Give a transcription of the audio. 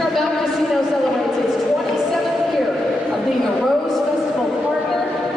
Mountain Casino celebrates its 27th year of being a Rose Festival partner.